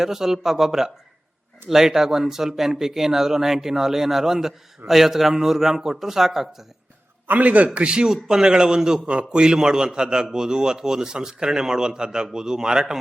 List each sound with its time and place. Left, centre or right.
0.0 s a man's voice: centre
7.3 s a man's voice: right; by 13.0 s centre